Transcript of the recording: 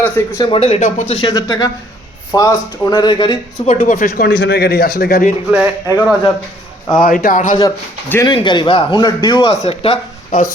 আছে 21-এর মডেল, এটাও 85,000 টাকা, ফার্স্ট ওনারের গাড়ি, super duper fresh কন্ডিশনের গাড়ি। আসলে গাড়ি এগুলো 11,000, এটা 8,000, জেনুইন গাড়ি। বা হুন্ডা ডিও আছে একটা।